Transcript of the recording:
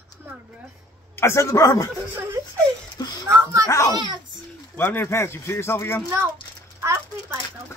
I'm out of breath. I said the burp. Oh, my pants. What happened to your pants? You pee yourself again? No, I don't pee myself.